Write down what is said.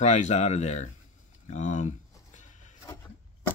Prise out of there.